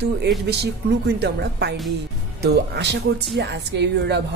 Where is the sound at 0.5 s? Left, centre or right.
Right.